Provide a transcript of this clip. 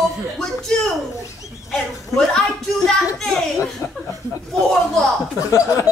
Would do, and would I do that thing for love?